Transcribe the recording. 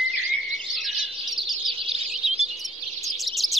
(no speech)